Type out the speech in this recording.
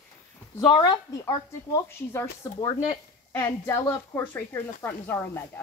Zara, the Arctic wolf, she's our subordinate. And Della, of course, right here in the front is our Omega.